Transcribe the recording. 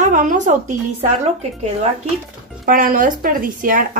Vamos a utilizar lo que quedó aquí para no desperdiciar.